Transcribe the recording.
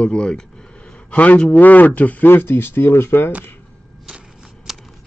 Look like. Hines Ward to 50, Steelers patch.